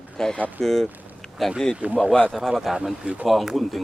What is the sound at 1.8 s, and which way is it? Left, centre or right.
Speech, right.